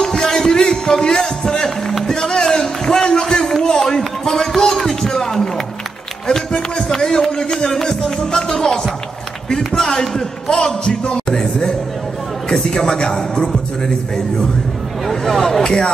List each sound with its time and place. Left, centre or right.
0.0 s music: left
1.0 s speech: centre
1.5 s music: left
2.4 s a sound: centre
4.6 s run: centre
6.2 s a sound: centre
7.5 s music: centre
8.5 s a man's voice: left
13.4 s a man's voice: centre
15.0 s a man's voice: centre
15.6 s a man's voice: left